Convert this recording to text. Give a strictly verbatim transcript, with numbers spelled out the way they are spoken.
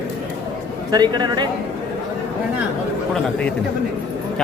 Sir, ಈ ಕಡೆ ನೋಡಿ. ಕೂಡ ನಾನು ತೆಗಿತೀನಿ.